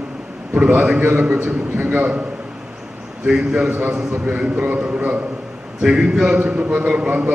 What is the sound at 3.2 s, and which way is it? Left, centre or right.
Speech, centre.